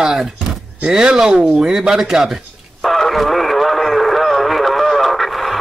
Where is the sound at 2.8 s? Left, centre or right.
Centre.